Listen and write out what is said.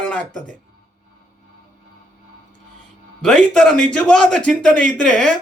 ಆಗ್ತದೆ. ರೈತರ ನಿಜವಾದ ಚಿಂತನೆ ಇದ್ರೆ.